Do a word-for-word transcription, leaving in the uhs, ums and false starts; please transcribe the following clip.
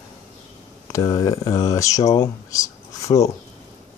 The uh, show flow.